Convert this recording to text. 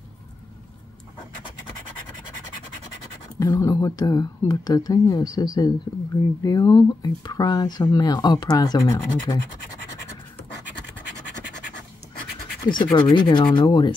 I don't know what the thing is. It says reveal a prize amount. Oh, prize amount. Okay. Guess if I read it, I'll know what it